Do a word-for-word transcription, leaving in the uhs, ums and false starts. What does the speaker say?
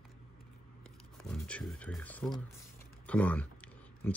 One, two, three, four. Come on. Let's